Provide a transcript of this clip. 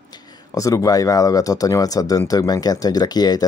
Az uruguayi válogatott a nyolcaddöntőkben 2-1-re kiejtette.